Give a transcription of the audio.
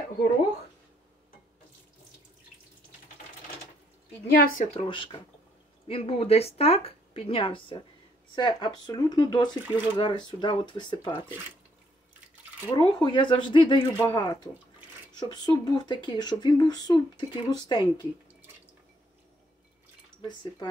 Горох піднявся трошки. Він був десь так, піднявся. Це абсолютно досить його зараз сюди от висипати. Гороху я завжди даю багато, щоб суп був такий, щоб він був суп такий густенький. Висипаємо.